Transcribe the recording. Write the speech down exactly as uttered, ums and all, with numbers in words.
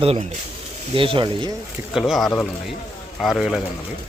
ఆరుదలు ఉన్నాయి. దేశవాళీ పిక్కలు ఆరుదలు ఉన్నాయి, ఆరు వేల ఐదు వందలు.